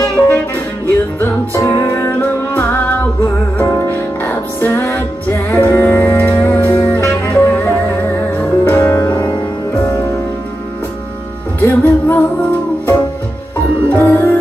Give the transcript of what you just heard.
You've been turning my world upside down. Do me wrong.